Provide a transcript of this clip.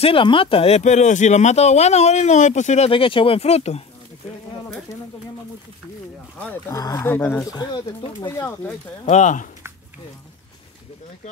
Sí, la mata, pero si la mata buena, no hay posibilidad de que eche buen fruto. Ah, bueno, eso. Ah.